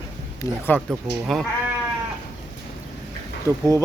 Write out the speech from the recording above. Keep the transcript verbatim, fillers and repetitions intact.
นี่คอกตัวผู้เฮา ตัวผู้